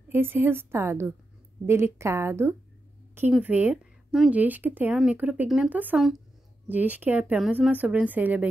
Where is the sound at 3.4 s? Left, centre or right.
Right.